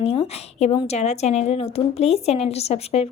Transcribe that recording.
এবং যারা চ্যানেলে নতুন, প্লিজ চ্যানেলটা সাবস্ক্রাইব।